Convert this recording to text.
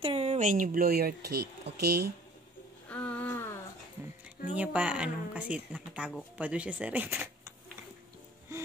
When you blow your cake, okay? Ah. Hindi niya pa, ano, kasi nakatago ko pa doon siya sa ref.